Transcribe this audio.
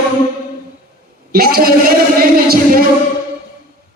1,00,000 రూపాయలకు నీళ్లు ఇచ్చిండు.